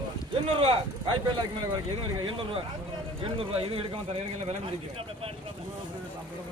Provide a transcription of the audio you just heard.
800 ரூபா. வாய்ப்பே இல்லை, அதுக்கு மேலே குறைக்க எதுவும் எடுக்க. 800 ரூபா, 800 ரூபா. எதுவும் எடுக்காம தரேன். எடுக்கல, விலை முடிக்கும்.